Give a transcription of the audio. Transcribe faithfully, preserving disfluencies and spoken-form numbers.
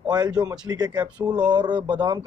Oil जो मछली के कैप्सूल और बादाम।